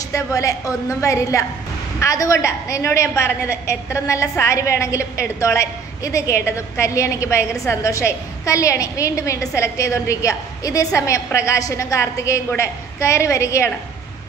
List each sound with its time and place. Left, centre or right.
0.1 s a woman's voice: left